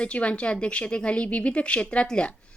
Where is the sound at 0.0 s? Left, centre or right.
Left.